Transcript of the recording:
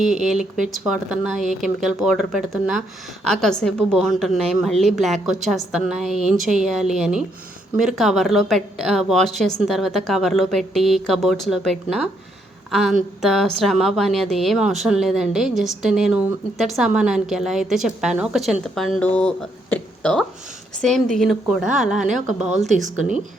ఏ liquids వాడుతున్నా, ఏ chemical powder పెడుతున్నా ఆ కాసేపు బాగుంటున్నాయి, మళ్ళీ బ్లాక్ వచ్చేస్తున్నాయి, ఏం చెయ్యాలి అని. మీరు కవర్లో వాష్ చేసిన తర్వాత కవర్లో పెట్టి కబోర్డ్స్లో పెట్టినా అంత శ్రమ పని అది ఏం అవసరం లేదండి. జస్ట్ నేను ఇత్తడి సామానానికి ఎలా అయితే చెప్పానో ఒక చింతపండు ట్రిక్తో సేమ్ దీనికి కూడా అలానే ఒక బౌల్ తీసుకుని.